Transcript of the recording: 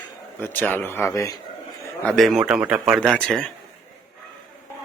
તો ચાલો, હવે આ બે મોટા મોટા પડદા છે.